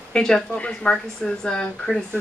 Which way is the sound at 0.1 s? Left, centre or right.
Centre.